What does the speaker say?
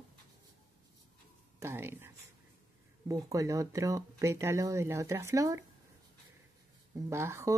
Cadenas. Busco el otro pétalo de la otra flor, un bajo.